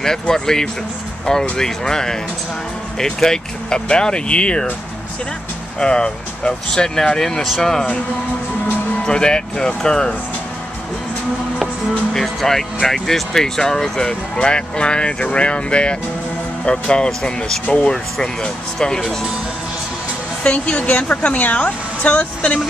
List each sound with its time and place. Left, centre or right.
0.0 s speech: centre
5.8 s speech: centre
9.0 s speech: centre
12.1 s speech: centre
20.4 s speech: left